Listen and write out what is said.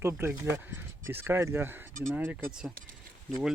Тобто, як для піска і для динаріка це доволі.